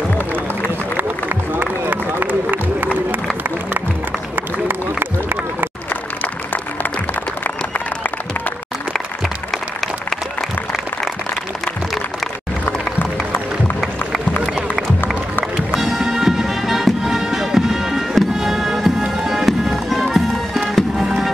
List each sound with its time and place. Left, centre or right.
1.6 s run: right
2.5 s music: right
12.6 s music: left
15.7 s music: centre